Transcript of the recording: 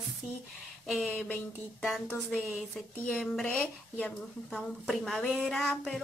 Veintitantos de septiembre, ya estamos primavera, pero.